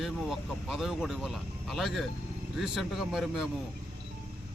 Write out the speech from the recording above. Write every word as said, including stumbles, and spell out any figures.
ఏమి ఒక్క పదవి కూడా ఇవ్వాల. అలాగే రీసెంట్గా మరి మేము.